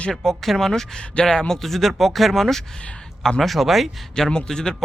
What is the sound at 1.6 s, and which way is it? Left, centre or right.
Speech, centre.